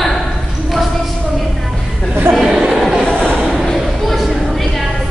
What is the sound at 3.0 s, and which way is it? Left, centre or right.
Train, left.